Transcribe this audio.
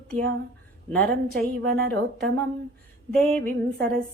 నరం చైవ నరోత్తమం దేవిం.